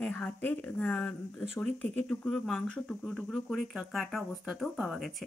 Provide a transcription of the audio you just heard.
হাতের শরীর থেকে টুকরো মাংস টুকরো টুকরো করে কাটা অবস্থাতেও পাওয়া গেছে।